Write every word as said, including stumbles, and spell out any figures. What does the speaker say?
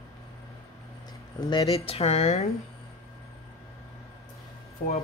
Let it turn for